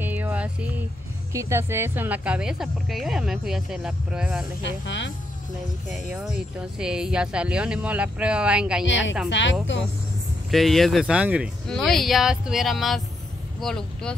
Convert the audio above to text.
Yo así, quítase eso en la cabeza, porque yo ya me fui a hacer la prueba, le dije. Ajá. Le dije yo, y entonces ya salió, ni modo la prueba va a engañar tampoco. Que y es de sangre. No, y ya estuviera más voluptuoso.